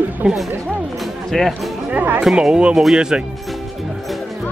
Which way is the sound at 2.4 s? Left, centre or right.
Centre.